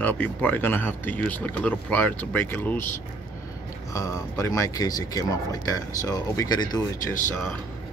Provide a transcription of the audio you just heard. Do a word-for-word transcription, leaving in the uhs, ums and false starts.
Up, you're probably gonna have to use like a little plier to break it loose. Uh, but in my case, it came off like that. So all we gotta do is just uh,